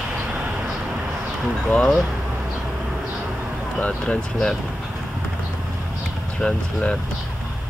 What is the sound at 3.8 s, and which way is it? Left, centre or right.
Speech, left.